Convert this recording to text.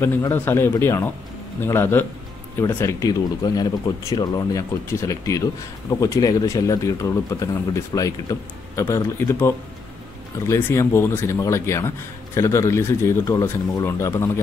അപ്പോൾ നിങ്ങളുടെ സ്ഥലം എവിടെയാണോ നിങ്ങളത് ഇവിടെ സെലക്ട് ചെയ്ത് കൊടുക്കുക. ഞാനിപ്പോൾ കൊച്ചിയിലുള്ളതുകൊണ്ട് ഞാൻ കൊച്ചി സെലക്ട് ചെയ്തു. അപ്പോൾ കൊച്ചിയിലെ ഏകദേശം എല്ലാ തിയേറ്ററുകളും ഇപ്പോൾ തന്നെ നമുക്ക് ഡിസ്പ്ലേ ആയി കിട്ടും. അപ്പോൾ ഇതിപ്പോൾ റിലീസ് ചെയ്യാൻ പോകുന്ന സിനിമകളൊക്കെയാണ്. ചിലത് റിലീസ് ചെയ്തിട്ടുള്ള സിനിമകളുണ്ട്. അപ്പോൾ നമുക്ക്